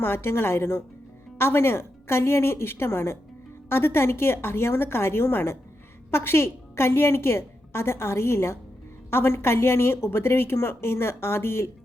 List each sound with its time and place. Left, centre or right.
0.0 s a woman's voice: left